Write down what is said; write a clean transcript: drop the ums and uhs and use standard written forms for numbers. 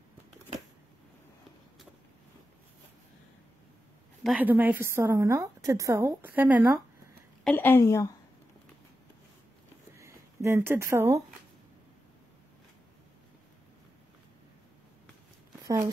لاحظوا معي في الصورة هنا تدفع ثمن الآنية. إذن تدفع.